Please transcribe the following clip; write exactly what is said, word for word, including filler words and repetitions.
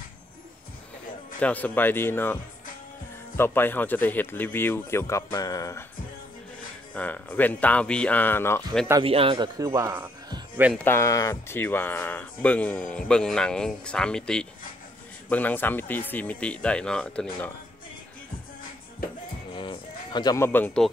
ເຈົ້າ ສະບາຍດີເນາະ ຕໍ່ໄປເຮົາຈະໄດ້ເຮັດຣີວິວກ່ຽວກັບມາ ອ່າ ແວ່ນຕາ V R ເນາະ ແວ່ນຕາ V R ກໍຄືວ່າແວ່ນຕາທີ່ວ່າເບິ່ງເບິ່ງໜັງສາມມິຕິ ເບິ່ງໜັງສາມມິຕິ ສີ່ມິຕິໄດ້ເນາະ ຕົວນີ້ເນາະ ອືມ ເຮົາຈະມາເບິ່ງຕົວ.